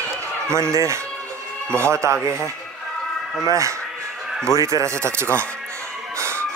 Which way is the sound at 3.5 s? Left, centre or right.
Right.